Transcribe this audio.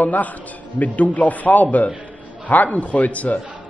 Nacht mit dunkler Farbe Hakenkreuze.